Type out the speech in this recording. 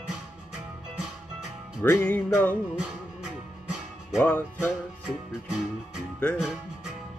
Green door, what's that secret you're keeping?